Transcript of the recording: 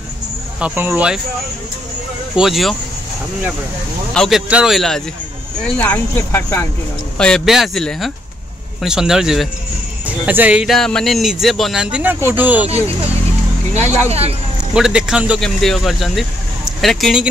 ଆପଣଙ୍କର ୱାଇଫ୍, ପୁଅ, ଝିଅ? ଆଉ କେତେଟା ରହିଲା ଆଜି? ଏବେ ଆସିଲେ? ହଁ, ପୁଣି ସନ୍ଧ୍ୟାବେଳେ ଯିବେ। ଆଚ୍ଛା, ଏଇଟା ମାନେ ନିଜେ ବନାନ୍ତି ନା କୋଉଠୁ? କିଣା ଯାଉଛି। ଗୋଟେ ଦେଖାନ୍ତୁ କେମିତି କରିଛନ୍ତି ଏଇଟା କିଣିକି।